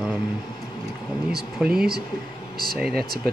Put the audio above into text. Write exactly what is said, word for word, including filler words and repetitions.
Um, you call these pulleys. Say that's a bit.